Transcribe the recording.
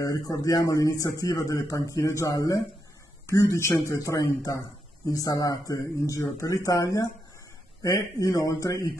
Ricordiamo l'iniziativa delle panchine gialle, più di 130 installate in giro per l'Italia, e inoltre i